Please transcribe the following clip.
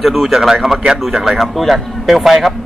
จะดูจากอะไรครับว่าแก๊สดูจากอะไรครับ ดูจากเปลวไฟครับ